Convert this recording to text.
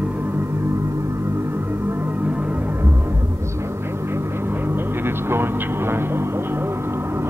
It is going to rain.